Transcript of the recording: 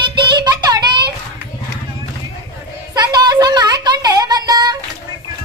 தீபத்தோடு சந்தோஷமா கொண்டு வந்தோம்.